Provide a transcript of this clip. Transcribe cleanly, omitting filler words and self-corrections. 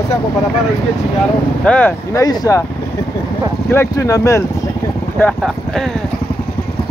Kwa barabara uingie chini ya roho. Eh, inaisha. Kila kitu ina melt.